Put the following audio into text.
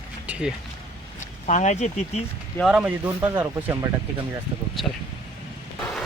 ठीक आहे. सांगायचे 33, व्यवहारामध्ये 2-5 हजार रुपये 100% कमी जास्त करू. चला.